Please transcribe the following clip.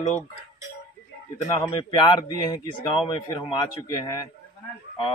लोग इतना हमें प्यार दिए हैं कि इस गांव में फिर हम आ चुके हैं।